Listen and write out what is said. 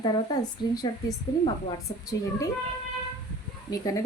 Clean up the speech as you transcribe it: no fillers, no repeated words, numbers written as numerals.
తర్వాత screen shot తీసుకుని మాకు వాట్సాప్ చేయండి. మీకు అనేది.